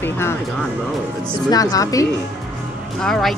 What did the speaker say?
Huh? Oh my God, no. It's not hoppy? All right.